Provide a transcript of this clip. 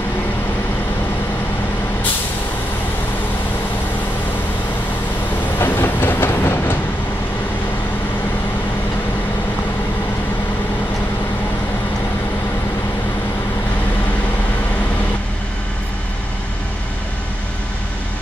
(no speech)